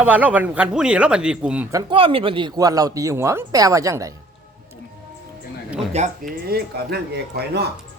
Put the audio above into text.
ว่าเรามันคันผู้นี้เรามันสิกลุ่มคันก้อมีดมันสิขวดเราตีหัวมันแปลว่าจังได รู้จักติก็นั่งเอกข่อยเนาะ